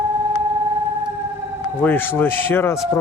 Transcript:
Вийшли ще раз.